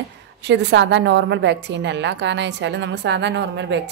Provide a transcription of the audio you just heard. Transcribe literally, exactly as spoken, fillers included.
പക്ഷേ ഇത് സാധാ normal back chain അല്ല. കാരണം വെച്ചാൽ നമ്മൾ സാധാ നോർമൽ ബാക്ക്